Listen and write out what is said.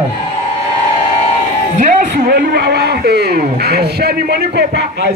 Jésù Olúwa wa. Àṣẹ ni mo ní kó pa. I.